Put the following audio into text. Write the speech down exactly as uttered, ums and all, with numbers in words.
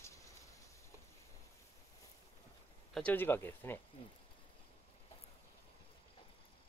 ダチョウ仕掛けですね。うん。